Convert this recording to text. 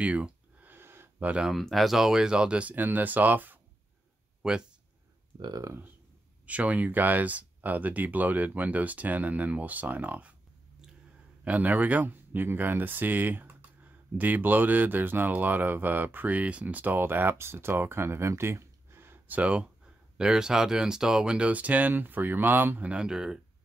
View. But as always, I'll just end this off with showing you guys the debloated Windows 10, and then we'll sign off. And there we go. You can kind of see debloated. There's not a lot of pre-installed apps. It's all kind of empty. So there's how to install Windows 10 for your mom in under